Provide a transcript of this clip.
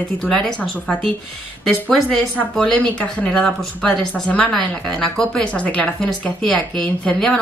Titulares, Ansu Fati, después de esa polémica generada por su padre esta semana en la cadena COPE, esas declaraciones que hacía que incendiaban